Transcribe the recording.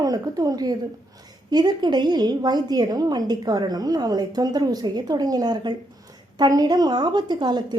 அவனுக்கு தோன்றியது. இதற்கிடையில் வைத்தியனும் மண்டிக்காரனும் அவனை தொந்தரவு செய்ய தொடங்கினார்கள். தன்னிடம் ஆபத்து காலத்தில்